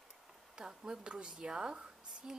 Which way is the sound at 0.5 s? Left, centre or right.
Centre.